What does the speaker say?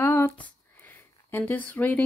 Cards. And this reading.